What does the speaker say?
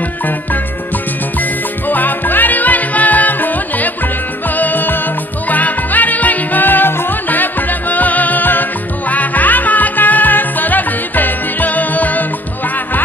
Ụwa bugharịwanụ m, ma unu egbule m. Ụwa bugharịwanụ m, ma unu egbule m. Ụwa ha ama aka soro m ibe biro. Ụwa ha.